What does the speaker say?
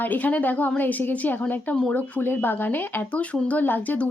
আর এখানে দেখো আমরা এসে গেছি এখন একটা মোরগ ফুলের বাগানে, এত সুন্দর লাগছে। দূর।